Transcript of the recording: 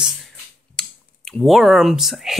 Worms.